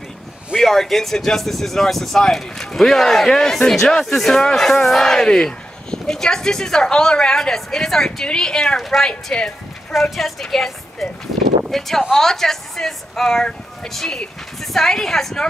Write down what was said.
We are against injustices in our society. We are against injustice in our society. Injustices are all around us. It is our duty and our right to protest against them until all justices are achieved. Society has